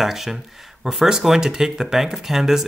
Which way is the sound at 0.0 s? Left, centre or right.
Centre.